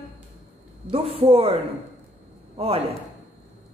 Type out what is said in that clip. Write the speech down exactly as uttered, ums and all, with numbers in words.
Do forno. Olha.